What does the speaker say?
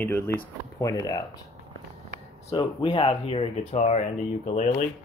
Need to at least point it out. So we have here a guitar and a ukulele.